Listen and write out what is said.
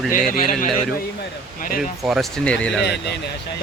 ഏരിയയിലുള്ള ഒരു ഫോറസ്റ്റിന്റെ ഏരിയയിലാണ് കേട്ടോ.